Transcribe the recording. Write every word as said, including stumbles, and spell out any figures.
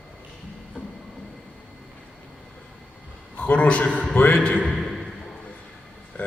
Хороших поетів.